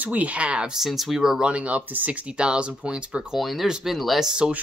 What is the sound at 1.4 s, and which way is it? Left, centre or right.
Speech, right.